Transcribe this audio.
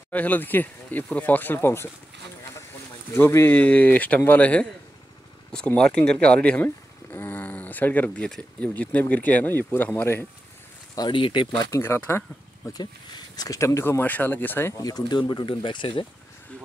Hello देखिए ये पूरा फॉक्सटेल पॉम्स है, जो भी स्टेम वाले हैं उसको मार्किंग करके ऑलरेडी हमें साइड कर दिए थे। ये जितने भी गिर के हैं ना ये पूरा हमारे हैं। ऑलरेडी ये टेप मार्किंग करा था। ओके, इसका स्टेम देखो माशाअल्लाह कैसा है। ये 21 by 21 back size है।